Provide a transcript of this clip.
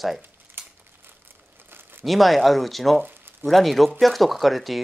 さい。2枚あるうちの裏に600と書かれてい